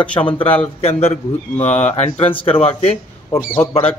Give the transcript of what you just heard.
रक्षा मंत्रालय के अंदर एंट्रेंस करवा के और बहुत बड़ा।